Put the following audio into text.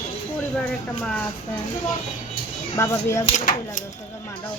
পরিবারের একটা মা আছে, বাবা বিয়া করে চলে গেছে, মাটাও।